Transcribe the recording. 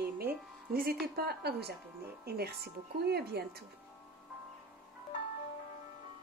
Aimé, n'hésitez pas à vous abonner et merci beaucoup et à bientôt.